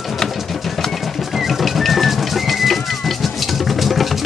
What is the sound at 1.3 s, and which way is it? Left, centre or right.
Music, centre.